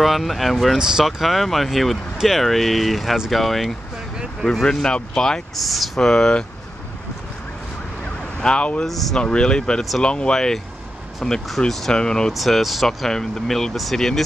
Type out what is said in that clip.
Everyone, and we're in Stockholm. I'm here with Gary. How's it going? Very good, very good. We've ridden our bikes for hours, not really, but it's a long way from the cruise terminal to Stockholm, in the middle of the city. And this